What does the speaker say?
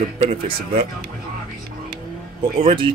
The benefits of that. But already you